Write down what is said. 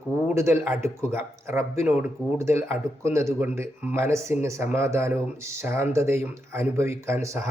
കൂടുതൽ അടുക്കുക. റബ്ബിനോട് കൂടുതൽ അടുക്കുന്നത് കൊണ്ട് മനസ്സിന് സമാധാനവും ശാന്തതയും അനുഭവിക്കാൻ.